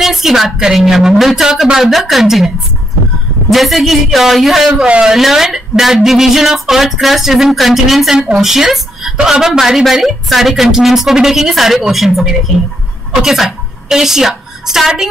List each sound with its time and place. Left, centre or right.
0.0 s speech: centre
4.8 s speech: centre
5.1 s a woman's voice: centre